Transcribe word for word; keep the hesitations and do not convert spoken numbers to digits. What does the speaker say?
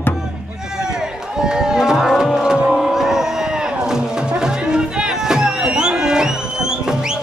にばんセンター赤嶺拓君、背番号はち。